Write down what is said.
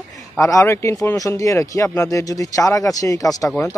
আর আরও একটি ইনফরমেশন দিয়ে রাখি, আপনাদের যদি চারা গাছে এই কাজটা করেন।